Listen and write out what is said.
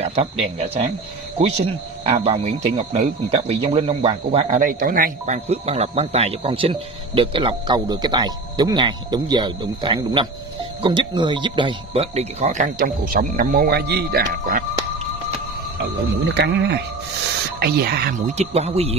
Đã thắp đèn đã sáng. Cuối sinh bà Nguyễn Thị Ngọc Nữ cùng các vị vong linh ông bà của bác ở đây tối nay ban phước ban lộc ban tài cho con sinh được cái lộc cầu được cái tài, đúng ngày đúng giờ đúng tháng đúng năm, con giúp người giúp đời bớt đi cái khó khăn trong cuộc sống. Nam mô A Di Đà Phật. Mũi nó cắn. Ây da, mũi chích quá quý vị.